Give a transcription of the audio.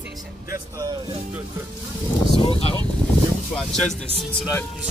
Yes, yeah, good, good. So I hope you'll be able to adjust the seat so that.